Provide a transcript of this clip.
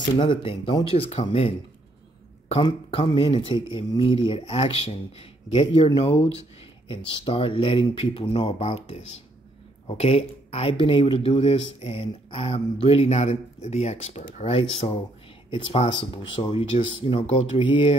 Another thing, don't just come in. Come in and take immediate action. Get your nodes and start letting people know about this. Okay, I've been able to do this and I'm really not the expert, all right? So it's possible. So you just, you know, go through here.